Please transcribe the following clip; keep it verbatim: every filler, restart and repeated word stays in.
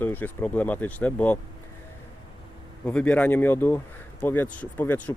To już jest problematyczne, bo, bo wybieranie miodu w powietrzu, w powietrzu.